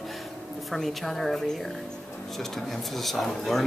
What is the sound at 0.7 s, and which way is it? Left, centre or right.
Speech, centre.